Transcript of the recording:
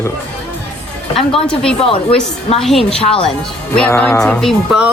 I'm going to be bold with Mahin challenge. We are going to be bold.